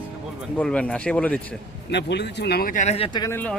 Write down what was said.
বলবেন না, সে বলে দিচ্ছে। না, বলে দিচ্ছি না, আমাকে 4000 টাকা নিল।